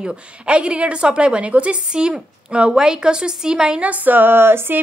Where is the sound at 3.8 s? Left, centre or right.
Right.